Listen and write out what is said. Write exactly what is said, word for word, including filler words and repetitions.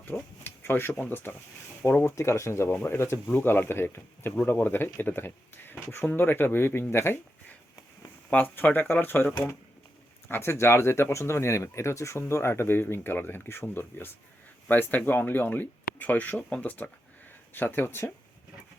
ছয়শো পঞ্চাশ টাকা। পরবর্তী কালেকশনে যাবো আমরা। এটা হচ্ছে ব্লু কালার দেখাই একটা, আচ্ছা ব্লুটা পরে দেখাই, এটা দেখাই। খুব সুন্দর একটা বেবি পিঙ্ক দেখাই। পাঁচ ছয়টা কালার ছয় রকম আছে, যার যেটা পছন্দ হবে নিয়ে নেবেন। এটা হচ্ছে সুন্দর আর একটা baby pink colour, দেখেন কি সুন্দর ভিউয়ার্স। প্রাইস থাকবে অনলি অনলি ছয়শো পঞ্চাশ টাকা। সাথে হচ্ছে।